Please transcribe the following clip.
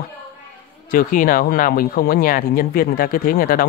Trừ khi nào hôm nào mình không có nhà thì nhân viên người ta cứ thế người ta đóng.